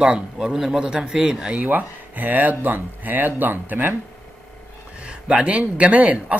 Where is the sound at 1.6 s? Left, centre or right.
Right.